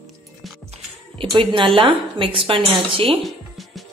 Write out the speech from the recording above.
இப்போ இது நல்லா மிக்ஸ் பண்ணியாச்சு.